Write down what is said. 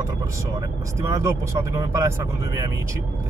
Persone. La settimana dopo sono andato di nuovo in palestra con due miei amici che